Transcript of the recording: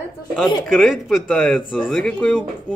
Открыть пытается. За какой.